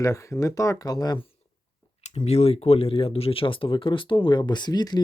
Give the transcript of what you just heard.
Не так, але білий колір я дуже часто використовую, або світлі.